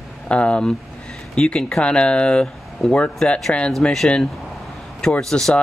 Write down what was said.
You can kind of work that transmission towards the side.